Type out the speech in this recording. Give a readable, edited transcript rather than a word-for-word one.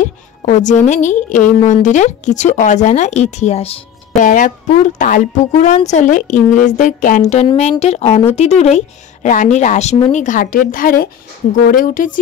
ও জেনে নিই এই মন্দিরের কিছু অজানা ইতিহাস। ব্যারাকপুর তালপুকুর অঞ্চলে ইংরেজদের ক্যান্টনমেন্টের অনতি দূরেই রানী রাসমণি ঘাটের ধারে গড়ে উঠেছিল।